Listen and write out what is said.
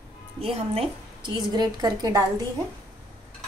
ये हमने चीज़ ग्रेट करके डाल दी है।